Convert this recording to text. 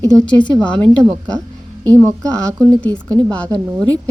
ఇది వచ్చేసి వామెంట మొక్క. ఈ మొక్క ఆకుల్ని తీసుకొని బాగా నూరి.